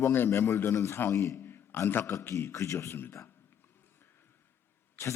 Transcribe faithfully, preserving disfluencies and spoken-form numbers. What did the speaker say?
에 매몰되는 상황이 안타깝기 그지없습니다.